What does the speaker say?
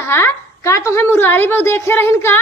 का तोहे मुरारी बाबू देखे रहिन का?